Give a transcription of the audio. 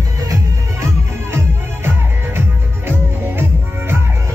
(no speech)